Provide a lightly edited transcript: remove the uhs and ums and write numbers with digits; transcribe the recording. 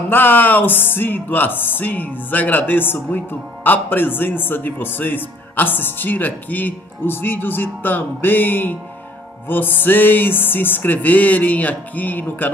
Canal Cido Assis. Agradeço muito a presença de vocês, assistir aqui os vídeos e também vocês se inscreverem aqui no canal.